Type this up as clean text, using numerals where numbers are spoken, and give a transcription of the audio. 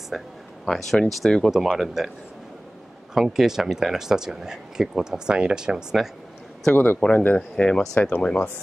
すね。はい、初日ということもあるんで、関係者みたいな人たちがね、結構たくさんいらっしゃいますね。ということで、この辺でね、待ちたいと思います。